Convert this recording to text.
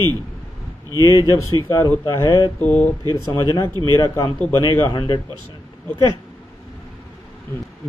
ये जब स्वीकार होता है तो फिर समझना कि मेरा काम तो बनेगा 100%। ओके।